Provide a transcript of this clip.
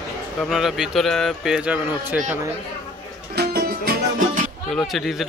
তো আপনারা ভিতরে পেয়ে যাবেন হচ্ছে এখানে। এগুলো হচ্ছে ডিজিটাল।